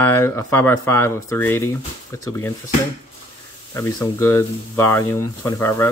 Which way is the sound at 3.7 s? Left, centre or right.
Centre.